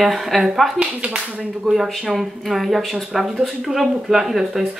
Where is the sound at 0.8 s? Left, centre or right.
Right.